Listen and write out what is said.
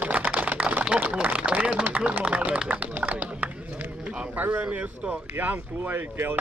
A prvé miesto Ján Tulej, Gelnica.